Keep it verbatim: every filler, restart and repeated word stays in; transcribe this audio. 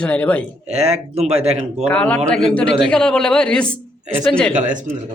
নাই রে ভাই। একদম ভাই, দেখেন গলা। কালারটা কিন্তু এটা কি কালার বলে ভাই? রিস স্পেঞ্জেল। কালার, স্পেঞ্জেল।